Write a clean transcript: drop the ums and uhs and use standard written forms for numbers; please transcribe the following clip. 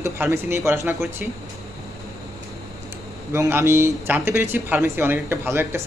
Pharmacy নিয়ে পড়াশোনা করছি এবং আমি জানতে পেরেছি ফার্মেসি অনেক একটা ভালো একটা।